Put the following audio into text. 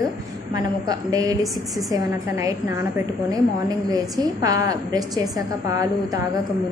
మనం ఒక డైలీ 6-7 అట్లా నైట్ నానబెట్టుకొని మార్నింగ్ లేచి బ్రష్ చేశాక పాలు తాగక ముందు.